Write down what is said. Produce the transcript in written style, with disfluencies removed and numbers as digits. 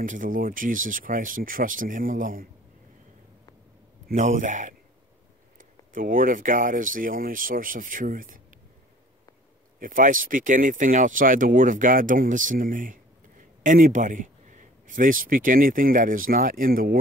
To the Lord Jesus Christ and trust in Him alone. Know that. The Word of God is the only source of truth. If I speak anything outside the Word of God, don't listen to me. Anybody. If they speak anything that is not in the Word